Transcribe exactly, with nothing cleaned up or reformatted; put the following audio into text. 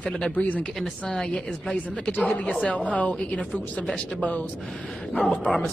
Feeling the breeze and getting the sun, yeah, it's blazing. Look at you healing yourself, ho, eating the fruits and vegetables. I'm a farmer.